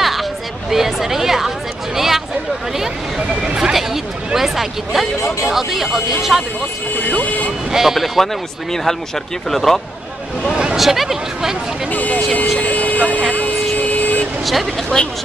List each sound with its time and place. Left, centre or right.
0.0 s a sound: centre
3.4 s a sound: centre
5.4 s speech: centre
7.1 s speech: left
7.7 s speech: centre
9.5 s speech: centre
10.8 s speech: centre
11.9 s speech: left
12.5 s vehicle: left
14.4 s speech: centre